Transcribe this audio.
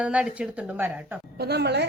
അടിച്ചെടുത്തുണ്ടും വരാം കേട്ടോ. അപ്പൊ നമ്മള്